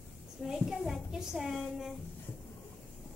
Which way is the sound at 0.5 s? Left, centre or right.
Centre.